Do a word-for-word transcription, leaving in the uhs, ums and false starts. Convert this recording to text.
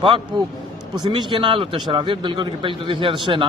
ΠΑΟΚ που, που θυμίζει και ένα άλλο τέσσερα δύο, τον τελικό του κυπέλλου του δύο χιλιάδες ένα.